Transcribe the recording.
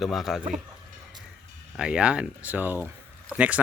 Mga ka-agri. Ayan. So, next.